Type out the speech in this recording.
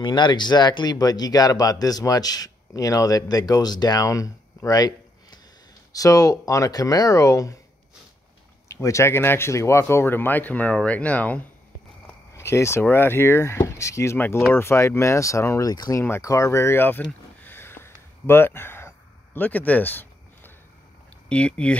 I mean, not exactly, but you got about this much, you know, that goes down, right? So on a Camaro, which I can actually walk over to my Camaro right now. Okay, so we're out here. Excuse my glorified mess. I don't really clean my car very often. But look at this. You